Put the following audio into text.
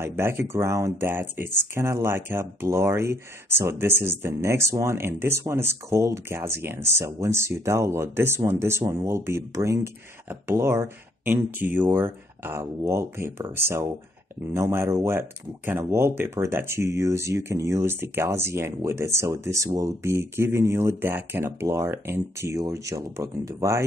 Background that it's kind of like a blurry. So this is the next one, and this one is called Gaussian. So once you download this one, this one will be bring a blur into your wallpaper. So no matter what kind of wallpaper that you use, you can use the Gaussian with it. So this will be giving you that kind of blur into your jailbroken device.